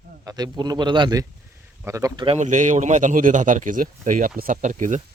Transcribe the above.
आता हे पूर्ण बरं झालंय. आता डॉक्टर काय म्हणले, एवढं मैदान होऊ दे 10 तारखेचं, तर हे आपलं 7 तारखेचं.